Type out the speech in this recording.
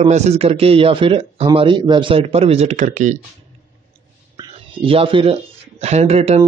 Message करके या फिर हमारी वेबसाइट पर विजिट करके या फिर हैंड रिटन।